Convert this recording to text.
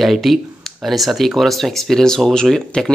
IT અને સાથે એક વર્ષનો એક્સપિરિયન્સ હોવો જોઈએ.